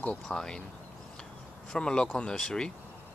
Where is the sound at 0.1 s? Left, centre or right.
Centre.